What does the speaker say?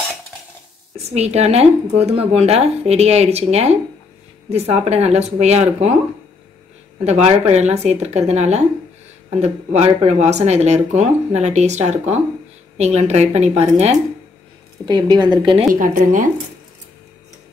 ஸ்வீட்டான கோதுமை போண்டா ரெடி ஆயிடுச்சுங்க. இது சாப்பிட நல்லா சுவையாக இருக்கும். அந்த வாழைப்பழம்லாம் சேர்த்துருக்கிறதுனால அந்த வாழைப்பழம் வாசனை இதில் இருக்கும், நல்லா டேஸ்ட்டாக இருக்கும். நீங்களும் ட்ரை பண்ணி பாருங்கள். இப்போ எப்படி வந்திருக்குன்னு காட்டுறேங்க.